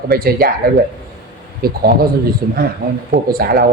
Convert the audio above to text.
ก็ไม่ใช่ญาติแล้วด้วย ไปขอเขาสุ่มสี่สุ่มห้าเขาพูดภาษาเรา